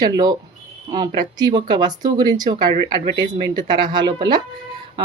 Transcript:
లో ప్రతి ఒక్క వస్తువు గురించి ఒక అడ్వర్టైజ్మెంట్ తరహా లోపల.